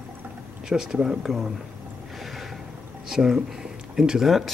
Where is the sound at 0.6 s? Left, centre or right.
Centre.